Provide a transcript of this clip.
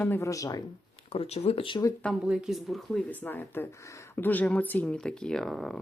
Врожай. Коротше, ви, очевидь, там були якісь бурхливі, знаєте, дуже емоційні такі.